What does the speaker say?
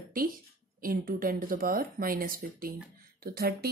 30 into 10 to the power -15। तो 30।